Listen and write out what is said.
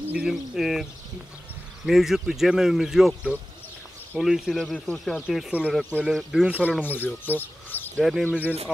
Bizim mevcut bir cemevimiz yoktu. Dolayısıyla bir sosyal tesis olarak böyle düğün salonumuz yoktu. Derneğimizin